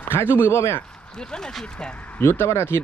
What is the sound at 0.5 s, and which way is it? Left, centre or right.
Speech, left.